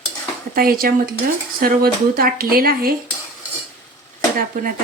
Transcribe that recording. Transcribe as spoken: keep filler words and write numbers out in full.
आता ह्याच्यामधलं सर्व दूध आटलेलं आहे, तर आपण आता.